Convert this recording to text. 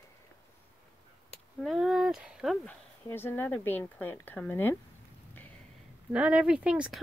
Not, oh, here's another bean plant coming in. Not everything's